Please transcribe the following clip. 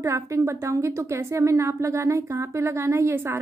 Drafting बताऊंगी, तो कैसे हमें नाप लगाना है, कहाँ पे लगाना है, ये सारा।